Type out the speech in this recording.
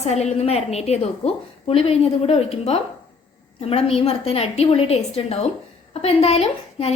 മസാലയിലൊന്ന് marinate ചെയ്ത് നോക്കൂ. പുളി പിഴിഞ്ഞതും കൂടെ ഒഴിക്കുമ്പോൾ നമ്മുടെ മീൻ വറുത്തതിന് അടിപൊളി ടേസ്റ്റ് ഉണ്ടാവും. അപ്പോൾ എന്തായാലും ഞാൻ